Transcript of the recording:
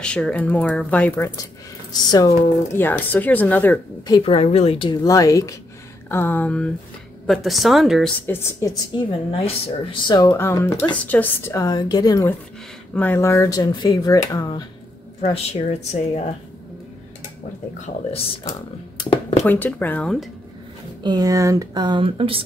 And more vibrant. So yeah, so here's another paper I really do like, but the Saunders, it's even nicer. So let's just get in with my large and favorite brush here. It's a, what do they call this? Pointed round. And I'm just